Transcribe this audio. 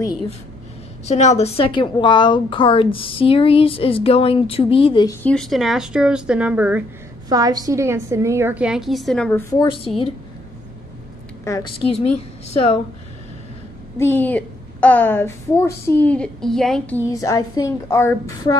Leave. So now the second wild card series is going to be the Houston Astros, the number 5 seed, against the New York Yankees, the number 4 seed. Excuse me. So the 4 seed Yankees, I think, are